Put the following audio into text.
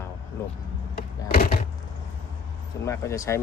ลมนะครับ ส่วนมากก็จะใช้